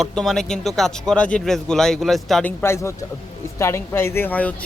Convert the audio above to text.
বর্তমানে কিন্তু কাজ করা যে ড্রেসগুলো, এগুলো স্টার্টিং প্রাইসে হয় হচ্ছে।